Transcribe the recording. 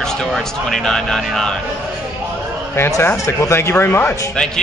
Store, it's $29.99. Fantastic. Well, thank you very much. Thank you.